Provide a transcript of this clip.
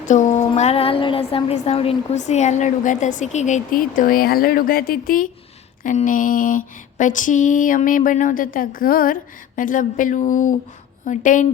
તો મારા હાલરડા સાંભળી સાંભળીને ખુશી હાલરડું ગાતા શીખી ગઈ હતી, તો એ હાલરડું ગાતી હતી. અને પછી અમે બનાવતા હતા ઘર, મતલબ પેલું ટેન્ટ.